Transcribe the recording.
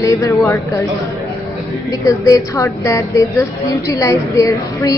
Labor workers, because they thought that they just utilize their free.